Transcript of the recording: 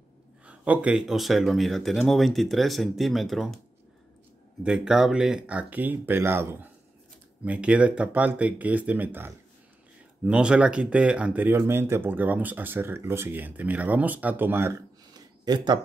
Ok, observa, mira, tenemos 23 centímetros de cable aquí pelado. Me queda esta parte que es de metal. No se la quité anteriormente porque vamos a hacer lo siguiente. Mira, vamos a tomar esta